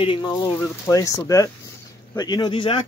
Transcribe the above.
All over the place a bit. But you know, these